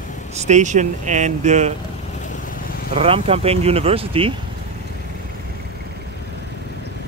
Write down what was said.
Station and the Ramkhamhaeng University.